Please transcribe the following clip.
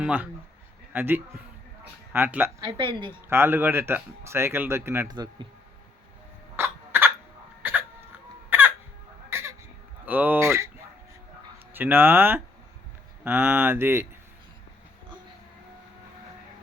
అమ్మా అది అట్లా అయిపోయింది. కాళ్ళు కూడా ఇట్లా సైకిల్ దొక్కినట్టు తొక్కి. ఓ చిన్న అది.